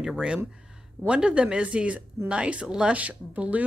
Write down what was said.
Your room. One of them is these nice lush blue.